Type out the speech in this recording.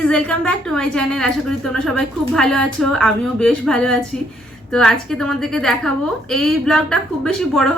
Welcome back to my channel. আশা করি তোমরা সবাই খুব ভালো আছো, আমিও বেশ ভালো আছি। তো আজকে তোমাদেরকে দেখাবো, এই ব্লগটা খুব বেশি বড়।